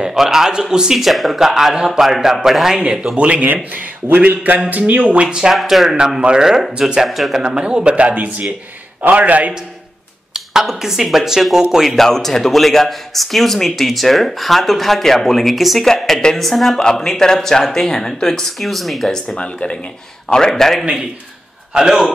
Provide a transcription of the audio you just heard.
और आज उसी चैप्टर का आधा पार्ट आप पढ़ाएंगे तो बोलेंगे we will continue with chapter number, जो चैप्टर का नंबर है वो बता दीजिए। ऑलराइट, अब किसी बच्चे को कोई डाउट है तो बोलेगा excuse me teacher, हाथ उठा के आप बोलेंगे। किसी का अटेंशन आप अपनी तरफ चाहते हैं ना तो एक्सक्यूज मी का इस्तेमाल करेंगे। ऑलराइट, डायरेक्ट नहीं हेलो।